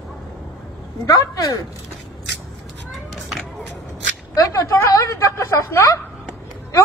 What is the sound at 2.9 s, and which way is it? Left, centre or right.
Children playing, centre.